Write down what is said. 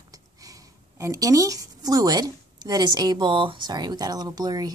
And any fluid that is able, sorry, we got a little blurry.